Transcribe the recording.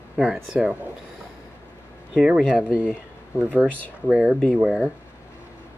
Alright, so here we have the reverse rare Bewear.